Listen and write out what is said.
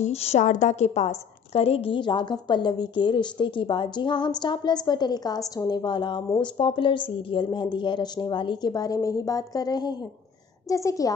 शारदा के पास, करेगी राघव पल्लवी के रिश्ते की बात। जी हाँ, हम स्टार प्लस पर टेलीकास्ट होने वाला most popular serial mehndi है रचने वाली के बारे में ही बात कर रहे हैं। जैसे कि।